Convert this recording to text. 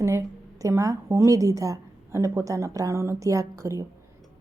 અને તેમાં હોમી દીધા અને પોતાના પ્રાણોનો ત્યાગ કર્યો.